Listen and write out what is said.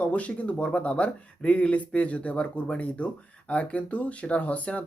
অবশ্যই কিন্তু বরবাদ আবার রি রিলিজ পেয়ে যেত এবার কুরবানি ঈদও, কিন্তু সেটা আর হচ্ছে না।